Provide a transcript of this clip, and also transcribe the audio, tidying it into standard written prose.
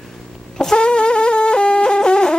(no speech)